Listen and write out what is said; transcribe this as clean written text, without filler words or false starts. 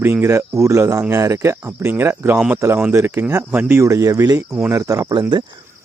அப்படிங்கிற ஊரில் தாங்க இருக்குது. அப்படிங்கிற கிராமத்தில் வந்து இருக்குங்க. வண்டியுடைய விலை ஓனர் தரப்புலேருந்து